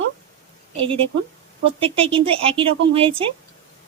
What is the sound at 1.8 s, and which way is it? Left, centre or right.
Speech, centre.